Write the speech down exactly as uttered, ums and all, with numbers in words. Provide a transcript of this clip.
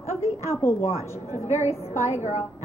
Of the Apple Watch. It's very spy girl.